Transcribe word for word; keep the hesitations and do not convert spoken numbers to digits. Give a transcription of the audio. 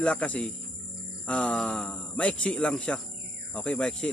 Kasi ah maiksi lang siya. Okay, maiksi.